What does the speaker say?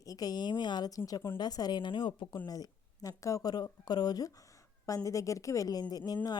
ఇక ఏమీ ఆలోచించకుండా సరేనని ఒప్పుకున్నది. నక్క ఒకరోజు పంది దగ్గరికి వెళ్ళింది. నిన్ను.